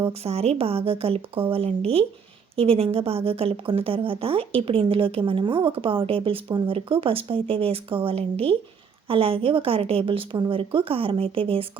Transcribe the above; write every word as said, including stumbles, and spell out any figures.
ఒకసారి బాగా కలుపుకోవాలండి. ఈ విధంగా బాగా కలుపుకున్న తర్వాత ఇప్పుడు ఇందులోకి మనము ఒక పావు టేబుల్ స్పూన్ వరకు పసుపు అయితే వేసుకోవాలండి. అలాగే ఒక అర టేబుల్ స్పూన్ వరకు కారం అయితే వేసుకో.